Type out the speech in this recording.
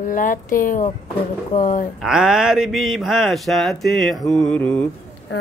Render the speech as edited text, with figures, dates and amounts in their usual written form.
বাংলাতে অক্ষর কয়। আরবি ভাষাতে হুরুফ।